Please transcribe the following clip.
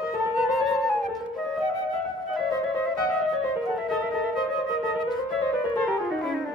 (no speech)